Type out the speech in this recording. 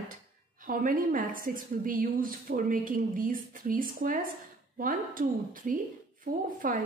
How many matchsticks will be used for making these three squares? 1, 2, 3, 4, 5.